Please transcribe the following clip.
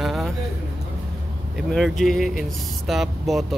Emergency and stop button.